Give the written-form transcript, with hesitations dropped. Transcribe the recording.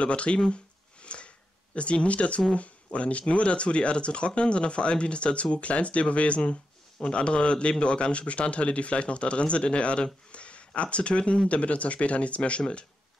Übertrieben. Es dient nicht dazu, oder nicht nur dazu, die Erde zu trocknen, sondern vor allem dient es dazu, Kleinstlebewesen und andere lebende organische Bestandteile, die vielleicht noch da drin sind in der Erde, abzutöten, damit uns da später nichts mehr schimmelt.